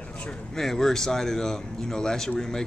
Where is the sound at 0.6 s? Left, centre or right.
Centre.